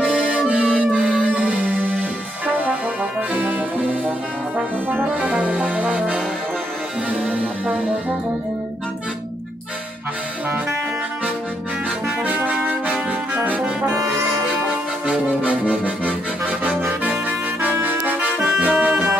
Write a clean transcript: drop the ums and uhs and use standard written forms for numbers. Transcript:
(no speech)